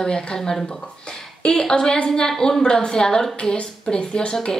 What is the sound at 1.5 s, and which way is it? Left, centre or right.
A woman's voice, left.